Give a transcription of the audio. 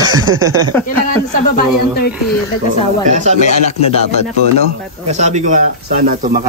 Kailangan sa babae ang 30, nag-asawa na. May anak na dapat po, no? Kaya sabi ko nga, sana to.